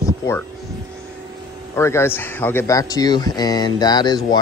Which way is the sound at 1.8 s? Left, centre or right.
Centre.